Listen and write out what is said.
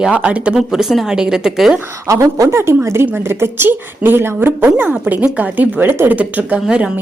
அடுத்தவன் புருஷனை அடைகிறதுக்கு அவன் பொண்டாட்டி மாதிரி வந்திருக்கச்சி, நீ எல்லாம் ஒரு பொண்ணா அப்படின்னு காட்டி வெளுத்து எடுத்துட்டு இருக்காங்க ரம்யா.